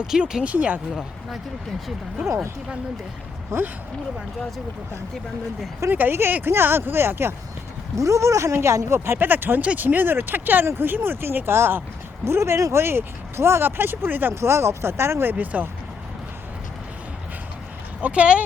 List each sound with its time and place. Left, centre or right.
0.0 s speech: centre
5.9 s speech: right
7.9 s speech: right
9.1 s speech: right
14.3 s speech: right
18.0 s speech: centre